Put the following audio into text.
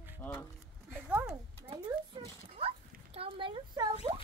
ها. بگم ملوس. تا ملوس.